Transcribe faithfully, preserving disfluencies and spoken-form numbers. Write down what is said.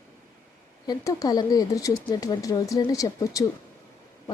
ఎంతో కాలంగా ఎదురు చూస్తున్నటువంటి రోజులనే చెప్పొచ్చు.